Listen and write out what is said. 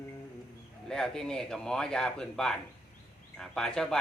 แล้วที่นี่ก็หมอยาพื้นบ้าน ป่าชาวบ้าน